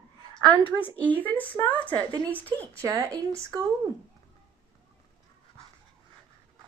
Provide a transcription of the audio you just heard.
and was even smarter than his teacher in school.